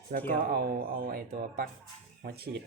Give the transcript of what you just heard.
แล้วก็เอาไอตัวปลั๊กหัวฉีด